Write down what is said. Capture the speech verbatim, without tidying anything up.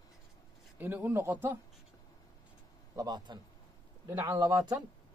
Inay u noqoto labaatan, dhinacan labaatan.